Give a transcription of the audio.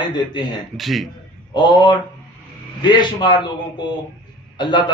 देते हैं। जी। और बेशुमार लोगों को अल्लाह।